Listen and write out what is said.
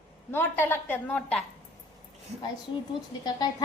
नोटा लागतात नोटा. काय स्वीट उचली का काय?